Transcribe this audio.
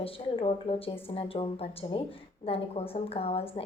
Special రోట్లో చేసిన జోమ్ పచ్చడి. దానికోసం కావాల్సిన.